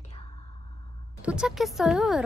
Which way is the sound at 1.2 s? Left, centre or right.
Centre.